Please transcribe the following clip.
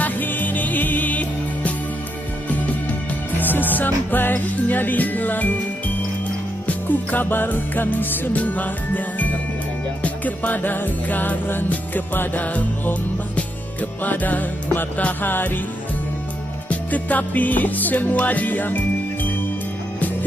Ini sesampainya di laut, ku kabarkan semuanya kepada karang, kepada ombak, kepada matahari. Tetapi semua diam.